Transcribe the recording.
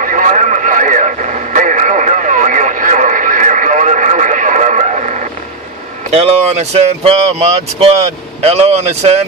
Hello on the Sand Power Mod Squad. Hello on the Sand.